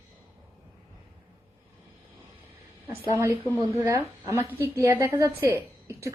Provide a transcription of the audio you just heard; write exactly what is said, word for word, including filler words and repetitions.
আসসালামু আলাইকুম বন্ধুরা, আমাকে কি ক্লিয়ার দেখা যাচ্ছে? একটু।